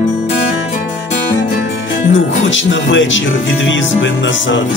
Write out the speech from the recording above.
Ну, хоч на вечір відвіз би назад.